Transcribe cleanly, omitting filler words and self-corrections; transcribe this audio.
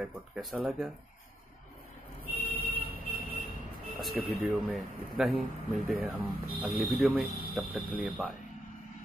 Tripod कैसा लगा। आज के वीडियो में इतना ही, मिलते हैं हम अगले वीडियो में, तब तक के लिए बाय।